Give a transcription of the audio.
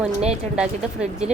മുന്നേ ആയിട്ട് ഉണ്ടാക്കിയിട്ട് ഫ്രിഡ്ജിൽ.